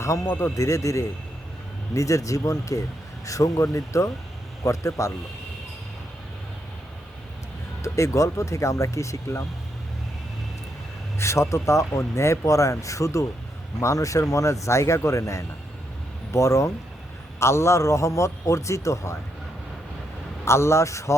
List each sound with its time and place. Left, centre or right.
0.0 s speech: left
7.8 s speech: left
11.2 s speech: left
20.4 s speech: left